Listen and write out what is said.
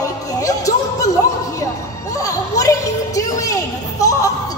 Like it. You don't belong here. What are you doing? Thoth.